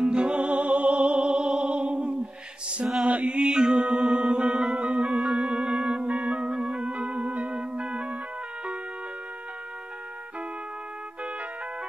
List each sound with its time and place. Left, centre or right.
0.0 s music: right
3.1 s mantra: right
3.3 s music: right
6.0 s music: right
6.4 s organ: centre
6.8 s music: right